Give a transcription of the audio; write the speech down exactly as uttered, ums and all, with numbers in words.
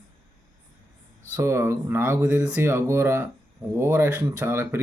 So నాకు తెలిసి Aghora over action చాలా పెరిగి.